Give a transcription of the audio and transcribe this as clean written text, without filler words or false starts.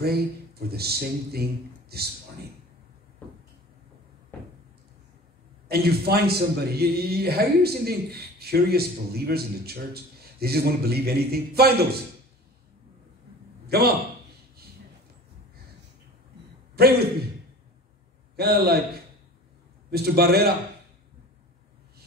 Pray for the same thing this morning. And you find somebody. Have you seen the curious believers in the church? They just want to believe anything. Find those. Come on. Pray with me. Kind of like Mr. Barrera.